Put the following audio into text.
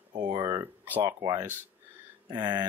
or clockwise, and